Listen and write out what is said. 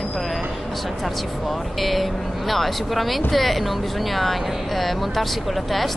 Sempre a saltarci fuori. E, no, sicuramente non bisogna montarsi con la testa.